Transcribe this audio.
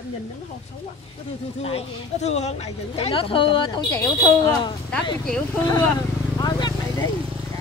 Nhìn nó không xấu quá, nó thưa thưa thưa, nó thưa hơn này thì nó thưa, tôi chịu thưa, đó tôi chịu thưa. Thôi quét này đi.